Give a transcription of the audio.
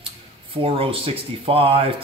4065.